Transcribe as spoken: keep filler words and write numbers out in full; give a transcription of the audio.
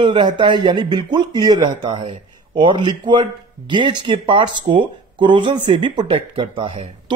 रहता है, यानी बिल्कुल क्लियर रहता है और लिक्विड गेज के पार्ट्स को कोरोजन से भी प्रोटेक्ट करता है। तो।